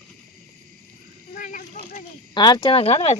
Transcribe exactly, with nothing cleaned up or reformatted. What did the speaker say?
अर्चना घाल.